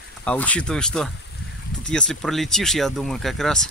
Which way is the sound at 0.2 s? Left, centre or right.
Centre.